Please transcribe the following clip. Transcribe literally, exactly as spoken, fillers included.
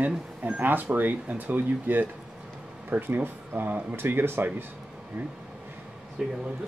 In and aspirate until you get peritoneal, uh, until you get ascites. Right? So you got a little bit.